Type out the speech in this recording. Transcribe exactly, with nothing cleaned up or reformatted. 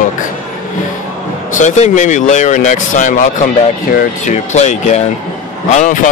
So I think maybe later next time I'll come back here to play again. I don't know if